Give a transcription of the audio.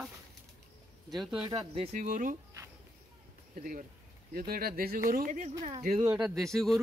যেহেতু এটা দেশি গরু, এদিকে যেহেতু এটা দেশি গরু, যেহেতু এটা দেশি গরু।